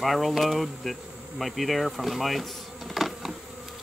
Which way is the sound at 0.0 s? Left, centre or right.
Centre.